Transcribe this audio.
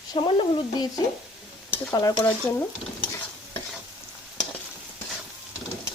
সামান্য হলুদ দিয়েছি একটু কালার করার জন্য।